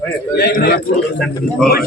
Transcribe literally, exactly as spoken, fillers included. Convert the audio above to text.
हो.